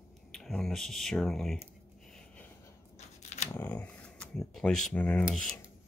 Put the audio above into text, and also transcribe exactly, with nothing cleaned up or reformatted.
how necessarily uh, your placement is.